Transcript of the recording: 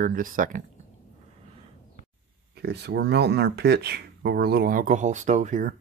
In just a second. Okay, so we're melting our pitch over a little alcohol stove here.